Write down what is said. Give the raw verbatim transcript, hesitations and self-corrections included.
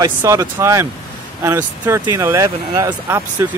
I saw the time and it was thirteen eleven, and that was absolutely